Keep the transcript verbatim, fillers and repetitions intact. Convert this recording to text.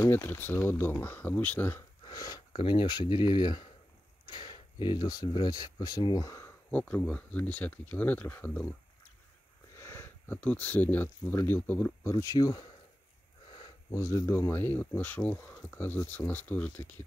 Километре от своего дома. Обычно окаменевшие деревья я ездил собирать по всему округу за десятки километров от дома. А тут сегодня бродил по, по ручью возле дома и вот нашел, оказывается, у нас тоже такие.